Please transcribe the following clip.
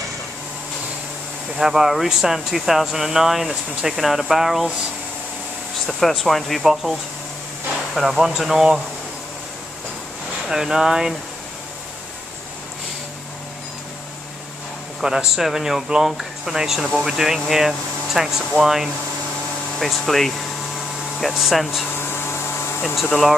We have our Roussanne 2009 that's been taken out of barrels. It's the first wine to be bottled. Got our Ventenord 09. We've got our Sauvignon Blanc. Explanation of what we're doing here. Tanks of wine basically get sent into the lorry.